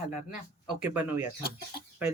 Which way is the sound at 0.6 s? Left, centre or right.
Centre.